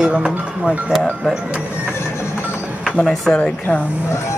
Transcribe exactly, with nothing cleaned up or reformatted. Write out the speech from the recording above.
Leave them like that, but when I said I'd come.